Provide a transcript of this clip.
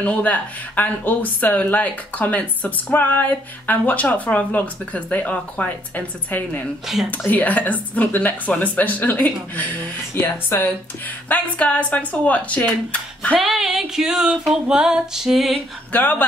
And all that, and also like, comment, subscribe, and watch out for our vlogs because they are quite entertaining. Yes, the next one especially. Oh my Lord. Yeah, so thanks guys, thanks for watching. Thank you for watching. Girl, bye.